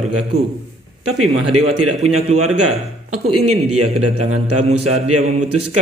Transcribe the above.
Keluargaku. Tapi Mahadewa tidak punya keluarga. Aku ingin dia kedatangan tamu saat dia memutuskan.